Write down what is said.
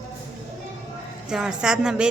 સાધના બે.